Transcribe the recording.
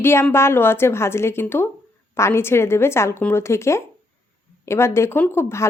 Medium বা লো আঁচে ভাজলে কিন্তু পানি ছেড়ে দেবে চাল কুমড়ো থেকে। এবার দেখুন খুব ভালো।